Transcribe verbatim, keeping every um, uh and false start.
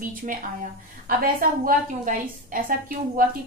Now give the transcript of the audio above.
बीच में आया। अब ऐसा हुआ क्यों गाइस, ऐसा क्यों हुआ कि